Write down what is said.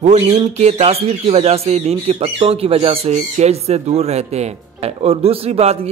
वो नीम के तासीर की वजह से, नीम के पत्तों की वजह से केज से दूर रहते हैं। और दूसरी बात।